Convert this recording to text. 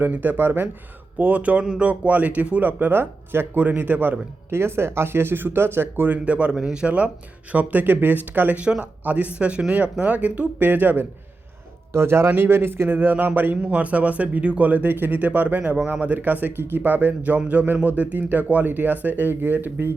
নিতে পারবেন। প্রচণ্ড কোয়ালিটিফুল, আপনারা চেক করে নিতে পারবেন, ঠিক আছে? 80 80 সুতা চেক করে নিতে পারবেন ইনশাল্লাহ। সব থেকে বেস্ট কালেকশন আজিজ ফ্যাশনেই আপনারা কিন্তু পেয়ে যাবেন। তো যারা নিবেন, স্ক্রিনে দেওয়া নাম্বার, ইমো হোয়াটসঅ্যাপ আছে, ভিডিও কলে দেখে নিতে পারবেন। এবং আমাদের কাছে কি কি পাবেন, জমজমের মধ্যে তিনটা কোয়ালিটি আছে, A grade, B.